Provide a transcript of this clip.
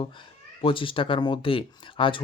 25 টাকার মধ্যে। আজ।